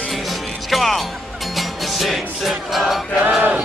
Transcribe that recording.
Come on. 6 o'clock.